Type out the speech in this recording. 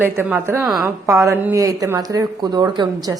అయితే మాత్రం పాలన్నీ అయితే మాత్రం ఎక్కువ దూడకే ఉంచేస్తాం.